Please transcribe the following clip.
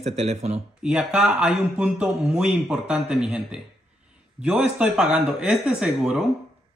Este teléfono. Y acá hay un punto muy importante, mi gente. Yo estoy pagando este seguro.